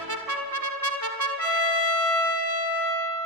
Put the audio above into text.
(no speech)